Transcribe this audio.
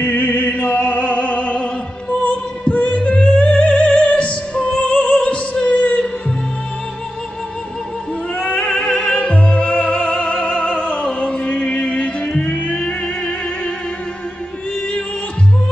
Non penisco, signor.